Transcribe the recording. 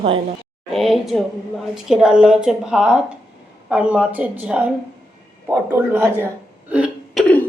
হয় না। এই যে আজকে রান্না হয়েছে ভাত আর মাছের ঝাল, পটল ভাজা।